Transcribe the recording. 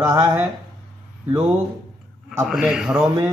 रहा है। लोग अपने घरों में।